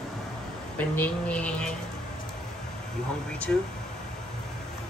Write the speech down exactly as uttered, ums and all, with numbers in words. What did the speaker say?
Banana. You hungry too?